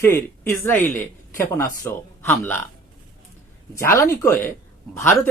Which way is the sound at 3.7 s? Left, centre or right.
Centre.